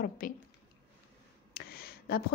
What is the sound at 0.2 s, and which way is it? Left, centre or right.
Speech, left.